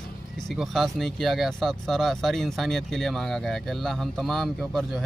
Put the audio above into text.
किसी को ख़ास नहीं किया गया, सारी इंसानियत के लिए मांगा गया कि अल्लाह हम तमाम के ऊपर जो है।